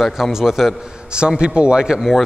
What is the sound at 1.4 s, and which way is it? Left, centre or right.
Speech, right.